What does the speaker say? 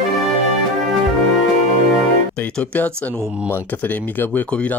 በኢትዮጵያ ጽኑ ህሙማን ክፍል የሚገቡ የኮቪድ